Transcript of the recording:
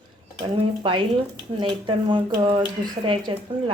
पण मी पाहिलं नाही तर मग दुसऱ्या ह्याच्यात पण.